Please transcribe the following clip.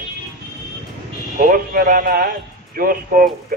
होश में रहना है, जोश को।